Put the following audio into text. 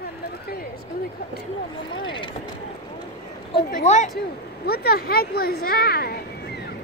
Another fish. Oh, they caught two on one line. Oh, what? Two. What the heck was that?